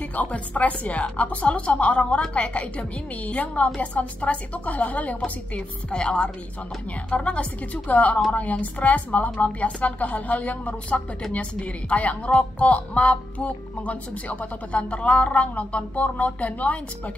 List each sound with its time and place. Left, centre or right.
0.1 s a woman's voice: left